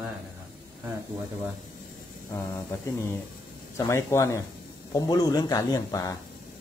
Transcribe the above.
มานะครับ ห้าตัว แต่ว่าบัดทีนี้สมัยก่อนเนี่ย ผมบ่รู้เรื่องการเลี้ยงปลา